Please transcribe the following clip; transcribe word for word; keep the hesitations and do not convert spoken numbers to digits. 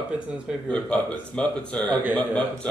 Muppets in this movie? They're puppets. Muppets are Mu- Okay, yeah. Muppets.